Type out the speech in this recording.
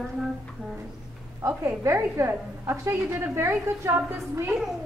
Okay, very good. Akshay, you did a very good job this week.